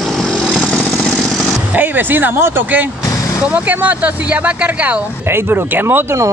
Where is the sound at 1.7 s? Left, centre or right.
Right.